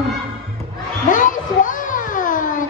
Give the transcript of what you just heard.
Nice one!